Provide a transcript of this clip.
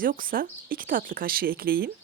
Yoksa 2 tatlı kaşığı ekleyin.